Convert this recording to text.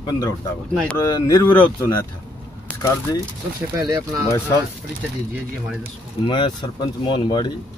15 हुड्डा को और निर्विरोध चुना था। नमस्कार जी, सबसे पहले अपना परिचय दीजिए जी हमारे दर्शकों। मैं सरपंच मोहनवाड़ी।